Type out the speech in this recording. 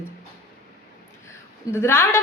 இந்த திராவிட